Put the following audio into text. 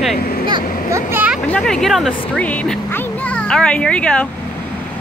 Okay. No, go back. I'm not going to get on the street. I know. All right, here you go.